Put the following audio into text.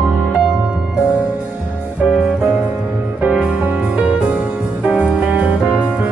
(no speech)